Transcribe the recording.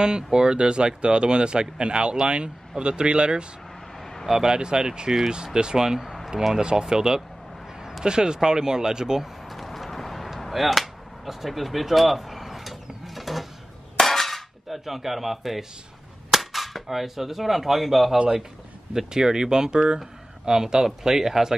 Or there's like the other one that's like an outline of the three letters. But I decided to choose this one, the one that's all filled up, just because it's probably more legible. But yeah, let's take this bitch off. Get that junk out of my face. All right, so this is what I'm talking about, how like the TRD bumper, without the plate, it has like